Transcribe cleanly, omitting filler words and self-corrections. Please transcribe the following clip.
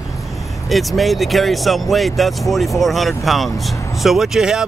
It's made to carry some weight. That's 4,400 pounds. So what you have